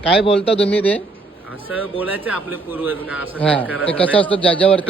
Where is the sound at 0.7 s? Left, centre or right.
Centre.